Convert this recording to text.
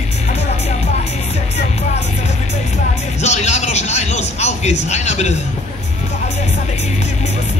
So, die laden wir doch schon ein. Los, auf geht's. Rainer, bitte.